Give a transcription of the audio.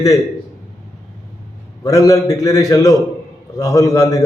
అయితే వరంగల్ డిక్లరేషన్లో రాహుల్ గాంధీ.